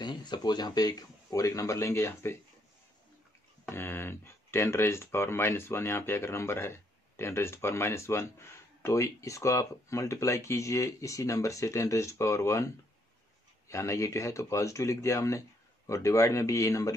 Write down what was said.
हैं। सपोज यहाँ पे एक और एक नंबर लेंगे, यहाँ पे 10 raised power -1, यहाँ पे अगर नंबर है 10 रेज्ड पावर -1, तो इसको आप मल्टीप्लाई कीजिए इसी नंबर से 10 रेज्ड पावर 1, यहाँ नेगेटिव है तो पॉजिटिव लिख दिया हमने, और डिवाइड में भी यही नंबर।